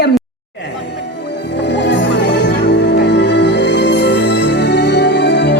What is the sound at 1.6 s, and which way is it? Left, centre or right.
Music, left.